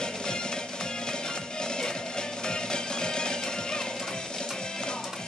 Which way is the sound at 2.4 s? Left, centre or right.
Left.